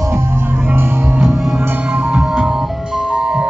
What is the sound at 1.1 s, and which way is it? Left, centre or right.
Music, centre.